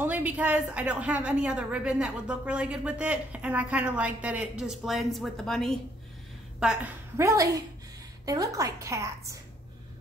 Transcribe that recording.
Only because I don't have any other ribbon that would look really good with it, and I kind of like that it just blends with the bunny. But really, they look like cats.